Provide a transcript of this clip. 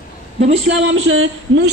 Bo myślałam, że muszę.